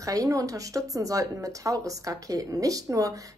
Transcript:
Ukraine unterstützen sollten mit Taurus-Raketen. Nicht nur